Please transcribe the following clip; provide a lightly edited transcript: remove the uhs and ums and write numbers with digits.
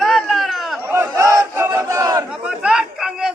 ఖబర్దార్, ఖబర్దార్, Congress.